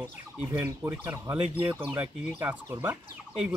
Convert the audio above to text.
Even পরীক্ষার হলে গিয়ে তোমরা কী কী কাজ করবা, এইগুলো।